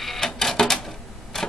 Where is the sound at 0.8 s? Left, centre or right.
Centre.